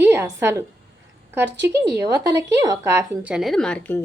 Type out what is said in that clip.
అసలు ఖర్చుకి యువతలకి ఒక హాఫ్ ఇంచ్ అనేది మార్కింగ్.